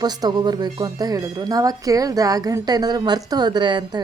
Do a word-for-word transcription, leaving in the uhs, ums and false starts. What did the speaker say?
ವಾಪಸ್ ತೊಗೊಬರ್ಬೇಕು ಅಂತ ಹೇಳಿದ್ರು. ನಾವಾಗ ಕೇಳಿದೆ, ಆ ಗಂಟೆ ಏನಾದರೂ ಮರ್ತು ಹೋದರೆ ಅಂತ.